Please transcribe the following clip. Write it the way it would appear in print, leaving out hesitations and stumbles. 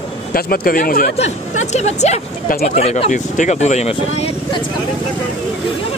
Touch मत करिए मुझे आप। टच के बच्चे टच मत करिएगा प्लीज़, ठीक है? दूर रहिए मेरे से।